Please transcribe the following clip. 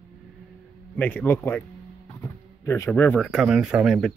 Make it look like there's a river coming from in.